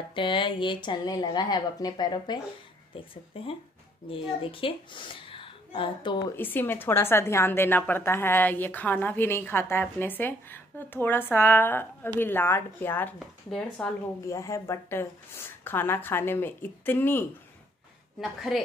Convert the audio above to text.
But ये चलने लगा है अब अपने पैरों पे, देख सकते हैं, ये देखिए। तो इसी में थोड़ा सा ध्यान देना पड़ता है। ये खाना भी नहीं खाता है अपने से, तो थोड़ा सा अभी लाड प्यार, 1.5 साल हो गया है, बट खाना खाने में इतनी नखरे।